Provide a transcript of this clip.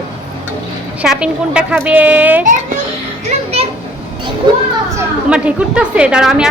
শাপিন কোনটা খাবে? তোমার ঠিক উঠতেছে? দাঁড়াও আমি।